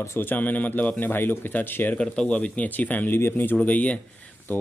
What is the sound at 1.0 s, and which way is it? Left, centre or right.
Speech, left.